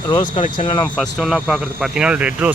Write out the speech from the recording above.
Rose கலெக்ஷனில் நம்ம first ஒன்றா பார்க்குறது பார்த்தீங்கன்னா ரெட் ரோஸ்.